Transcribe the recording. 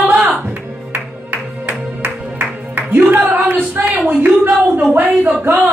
Up. You got to understand, when you know the ways of God,